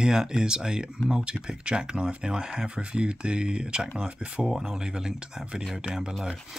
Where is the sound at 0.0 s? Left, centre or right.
Centre.